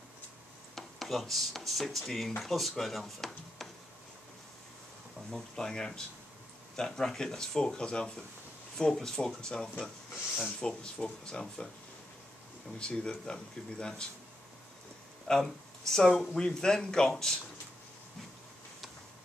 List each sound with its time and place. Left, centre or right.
0.7 s speech: centre
5.3 s speech: centre
12.7 s speech: centre
15.2 s speech: centre